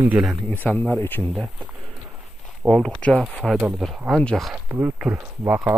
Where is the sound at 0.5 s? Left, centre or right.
Left.